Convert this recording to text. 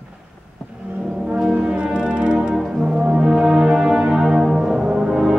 (no speech)